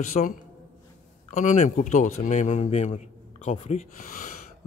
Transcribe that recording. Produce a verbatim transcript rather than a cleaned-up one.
Person anonim, kuptohet se me emër me mbiemër ka frikë.